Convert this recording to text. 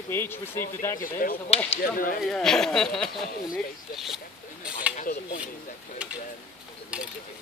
We each received a dagger there somewhere. Yeah. In the mix. So the point is actually.